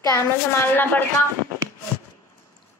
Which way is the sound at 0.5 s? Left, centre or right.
Left.